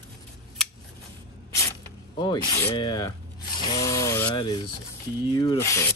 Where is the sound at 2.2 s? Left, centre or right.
Centre.